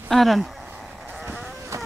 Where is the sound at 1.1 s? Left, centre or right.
Centre.